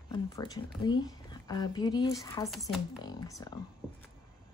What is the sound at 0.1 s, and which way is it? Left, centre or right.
Speech, centre.